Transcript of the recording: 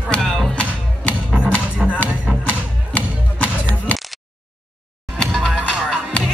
Proud, I won't deny to have my heart.